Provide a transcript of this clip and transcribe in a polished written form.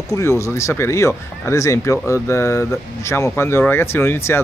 Curioso di sapere, io ad esempio, diciamo quando ero ragazzino ho iniziato.